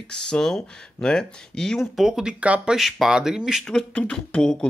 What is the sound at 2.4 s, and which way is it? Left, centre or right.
Speech, right.